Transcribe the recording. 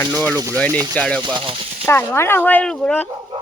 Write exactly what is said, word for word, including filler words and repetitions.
નો લુગડો નહીં કાઢ્યો પાહો. કાઢવાના હોય લુગડો.